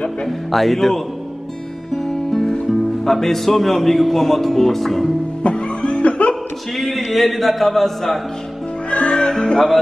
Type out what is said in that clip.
Aí deu. Senhor, abençoa meu amigo com uma moto boa, senhor. Tire ele da Kawasaki.